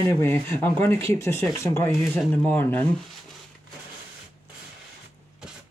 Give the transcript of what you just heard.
Anyway, I'm going to keep this because I'm going to use it in the morning.